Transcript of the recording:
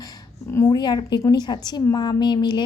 মুড়ি আর বেগুনি খাচ্ছি মা মেয়ে মিলে।